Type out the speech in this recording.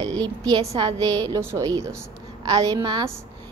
Limpieza de los oídos. Además,